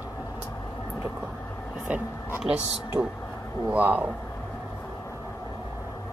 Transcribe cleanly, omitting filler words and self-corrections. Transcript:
रुको, फिर +2, वाओ।